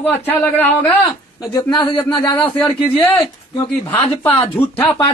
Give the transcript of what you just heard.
को अच्छा लग रहा होगा तो जितना से जितना ज्यादा शेयर कीजिए, क्योंकि भाजपा झूठा पार्टी।